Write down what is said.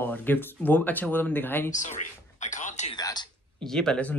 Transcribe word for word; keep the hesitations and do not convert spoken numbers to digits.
और गिफ्ट्स वो अच्छा वो तो मैंने दिखाया नहीं। Sorry, I can't do that. ये पहले सुन।